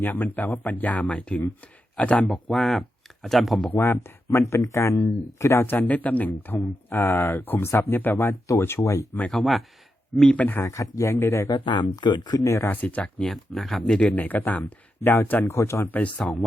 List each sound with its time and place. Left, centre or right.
0.0 s speech: left
2.3 s speech: centre
3.8 s speech: left
5.6 s speech: left
9.3 s speech: centre
10.2 s speech: left
10.7 s speech: left
11.4 s speech: left
12.4 s speech: left
12.6 s speech: left
13.3 s speech: centre
14.0 s speech: left
15.5 s speech: left
15.9 s speech: left